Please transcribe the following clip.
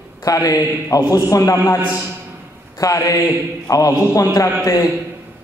Care au fost condamnați, care au avut contracte.